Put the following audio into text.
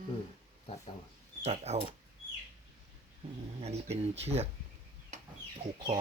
ตัดเอา ตัดเอา อันนี้เป็นเชือกผูกคอ